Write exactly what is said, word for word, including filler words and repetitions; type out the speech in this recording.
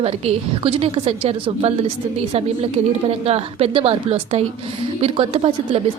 వారికి కుజుని యొక్క సంచారం శుభఫలితాలు ఇస్తుంది. ఈ సమయంలో కెరీర్ పరంగా పెద్ద మార్పులు వస్తాయి. మీరు కొత్త బాధ్యతలు లభిస్తాయి.